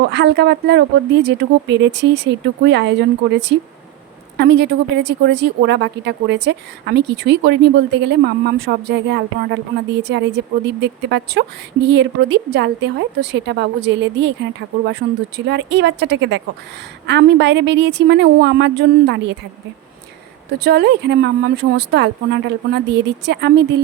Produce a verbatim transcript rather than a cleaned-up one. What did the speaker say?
হালকা পাতলার ওপর দিয়ে যেটুকু পেরেছি সেইটুকুই আয়োজন করেছি। আমি যেটুকু পেরেছি করেছি, ওরা বাকিটা করেছে। আমি কিছুই করিনি বলতে গেলে। মাম্মাম সব জায়গায় আলপনা টালপনা দিয়েছে। আর এই যে প্রদীপ দেখতে পাচ্ছ, ঘিয়ের প্রদীপ জ্বালতে হয়, তো সেটা বাবু জেলে দিয়ে এখানে ঠাকুর বাসন ধুচ্ছিল। আর এই বাচ্চাটাকে দেখো, আমি বাইরে বেরিয়েছি মানে ও আমার জন্য দাঁড়িয়ে থাকবে। তো চলো, এখানে মাম্মাম সমস্ত আলপনা টালপনা দিয়ে দিচ্ছে। আমি দিলে।